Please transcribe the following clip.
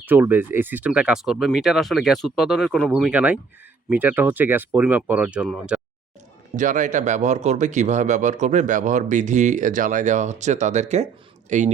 চলবে, এই সিস্টেমটা কাজ করবে। মিটার আসলে গ্যাস উৎপাদনের কোনো ভূমিকা নাই, মিটারটা হচ্ছে গ্যাস পরিমাপ করার জন্য। যারা এটা ব্যবহার করবে, কিভাবে ব্যবহার করবে, ব্যবহার বিধি জানাই দেওয়া হচ্ছে তাদেরকে। এই।